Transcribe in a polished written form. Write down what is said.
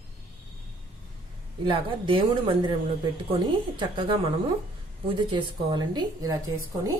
ఇలాగా దేవుడి మందిరంలో పెట్టుకొని చక్కగా మనము పూజ చేసుకోవాలండి. ఇలా చేసుకొని.